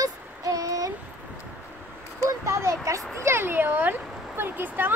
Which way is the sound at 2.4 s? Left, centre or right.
Right.